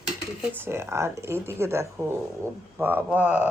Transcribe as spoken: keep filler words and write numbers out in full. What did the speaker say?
ঠিক আছে। আর এইদিকে দেখো, ও বাবা।